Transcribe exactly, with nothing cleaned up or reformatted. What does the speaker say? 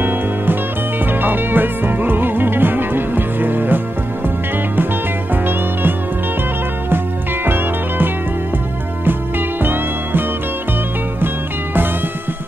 I'll play some blues, yeah.